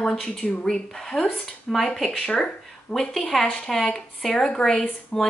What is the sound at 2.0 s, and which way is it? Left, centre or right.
Speech, left.